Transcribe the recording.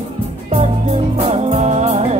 Back in my life.